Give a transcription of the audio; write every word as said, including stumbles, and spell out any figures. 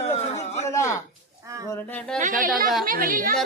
சொல்லிருக்கீங்களா? ஒரு ரெண்டாயிரம் கேட்டாங்க. எல்லாருமே வெளியில.